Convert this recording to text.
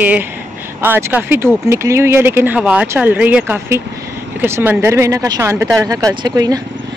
आज काफ़ी धूप निकली हुई है लेकिन हवा चल रही है काफ़ी, क्योंकि समंदर में ना काशान बता रहा था कल से कोई ना।